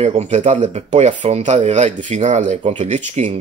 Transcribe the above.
Completarle per poi affrontare il raid finale contro il Lich King.